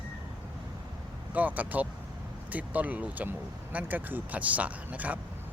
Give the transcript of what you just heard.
ก็กระทบ ที่ต้นรูจมูก นั่นก็คือผัสสะนะครับ